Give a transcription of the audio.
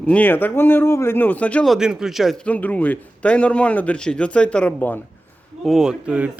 Ні, так вони роблять, ну, спочатку один включається, потім другий. Та й нормально дерчить, оцей тарабани. От.